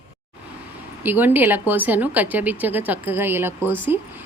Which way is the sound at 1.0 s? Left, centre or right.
Centre.